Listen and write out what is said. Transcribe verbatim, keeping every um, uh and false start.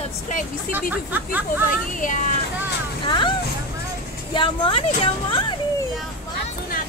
Subscribe. You see beautiful people over here. Huh? Jamani, jamani. Hatuna.